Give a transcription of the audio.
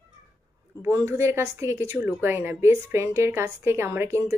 বন্ধুদের কাছ থেকে কিছু লুকাই না, বেস্ট ফ্রেন্ডের কাছ থেকে আমরা কিন্তু।